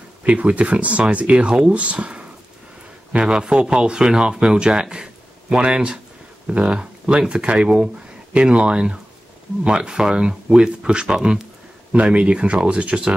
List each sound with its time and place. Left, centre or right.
0.3 s speech: right
11.9 s speech: right